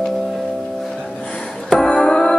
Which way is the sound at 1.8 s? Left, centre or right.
Left.